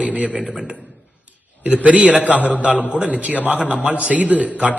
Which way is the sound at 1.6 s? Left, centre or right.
Right.